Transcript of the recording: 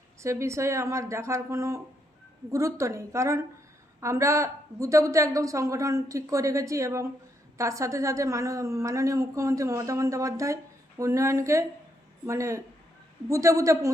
সে বিষয়ে আমার দেখার কোনো গুরুত্ব নেই, কারণ আমরা বুথে বুথে একদম সংগঠন ঠিক করে রেখেছি এবং তার সাথে সাথে মাননীয় মুখ্যমন্ত্রী মমতা বন্দ্যোপাধ্যায় উন্নয়নকে মানে বুথে বুথে।